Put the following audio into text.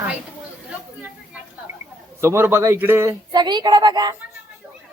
समोर बघा इकडे. सगळीकडे बघा.